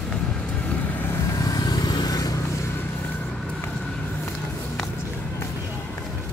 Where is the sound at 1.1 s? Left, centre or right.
Left.